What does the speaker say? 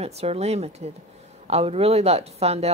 Are limited. I would really like to find out.